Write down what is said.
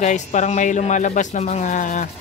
Guys, parang may lumalabas na mga